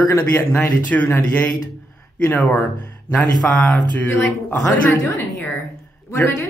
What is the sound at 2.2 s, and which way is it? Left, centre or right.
Speech, left.